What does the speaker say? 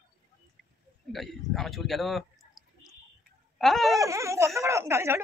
আমার চুল গেল। বন্ধ করো, গালে জল।